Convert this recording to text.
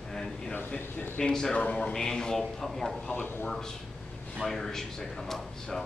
And, you know, things that are more manual, more public works, minor issues that come up. So.